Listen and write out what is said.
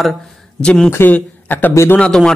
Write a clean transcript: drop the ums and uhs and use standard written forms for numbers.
যে মুখে একটা বেদনা তোমার।